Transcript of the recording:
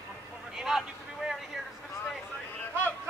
Enoch, you have to be wary here, there's a bit of space.